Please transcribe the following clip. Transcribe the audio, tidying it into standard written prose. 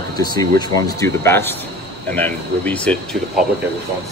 To see which ones do the best and then release it to the public as its own.